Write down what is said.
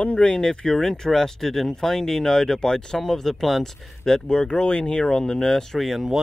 Wondering if you're interested in finding out about some of the plants that we're growing here on the nursery and one.